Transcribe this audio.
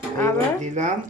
এইবার দিলাম।